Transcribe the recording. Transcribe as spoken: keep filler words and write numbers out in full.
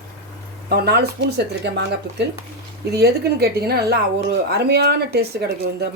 நான் நாலு ஸ்பூன் சேர்த்துருக்கேன் மாங்காய் பிக்கிள். இது எதுக்குன்னு கேட்டிங்கன்னா நல்லா ஒரு அருமையான டேஸ்ட்டு கிடைக்கும். இந்த.